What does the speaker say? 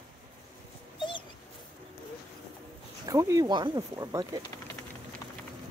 What are you whining for, Bucket?